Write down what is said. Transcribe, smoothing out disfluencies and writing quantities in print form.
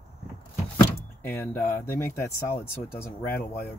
And they make that solid so it doesn't rattle while you're